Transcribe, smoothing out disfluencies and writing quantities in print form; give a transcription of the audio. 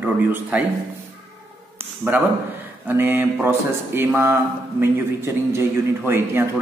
Introduce થાય, બરાબર? અને પ્રોસેસ એમાં મેન્યુફેક્ચરિંગ જે યુનિટ હોય ત્યાં થોડું.